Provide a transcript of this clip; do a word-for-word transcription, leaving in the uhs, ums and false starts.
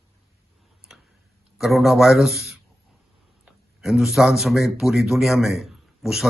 Corona virus Hindustan समेत पूरी दुनिया में।